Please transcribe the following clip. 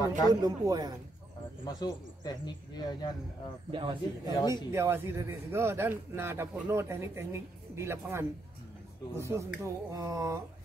Dumpu nyan. Termasuk teknik dia nyan, diawasi. Teknik diawasi dari sigoe dan na tapeurunoe teknik-teknik di lapangan. Khusus untuk